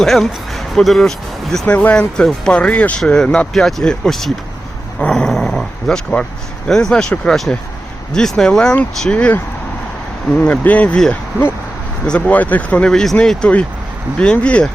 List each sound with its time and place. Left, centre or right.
0.0 s speech: centre
1.6 s speech: left
3.0 s speech: centre
4.9 s dog: centre
5.5 s speech: centre
11.1 s speech: left
12.0 s speech: centre
12.9 s speech: centre